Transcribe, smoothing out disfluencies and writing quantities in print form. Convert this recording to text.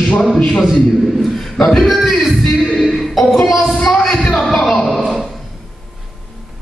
Choix de choisir. La Bible dit ici, au commencement était la parole.